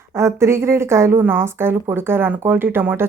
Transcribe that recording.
3 grade కాయలు, నాసుకాయలు, పొడికాయలు, అన్క్వాలిటీ టమాటా.